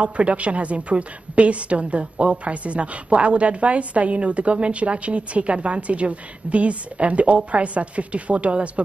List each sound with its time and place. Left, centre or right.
0.0 s a woman's voice: right